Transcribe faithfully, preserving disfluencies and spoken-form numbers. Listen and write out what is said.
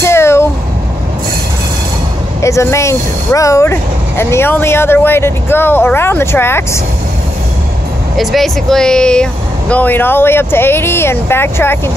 Two is a main road, and the only other way to go around the tracks is basically going all the way up to eighty and backtracking.